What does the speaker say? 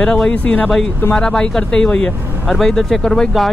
मेरा वही सीन है भाई, तुम्हारा भाई करते ही वही है। और भाई इधर चेक करो भाई, गाड़ी।